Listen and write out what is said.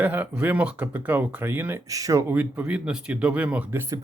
Вимог КПК України, що у відповідності до вимог дисциплінарного.